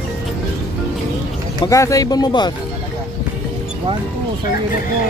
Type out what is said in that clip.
Magkano sa ibon mo, boss? 1-2 sa yellow.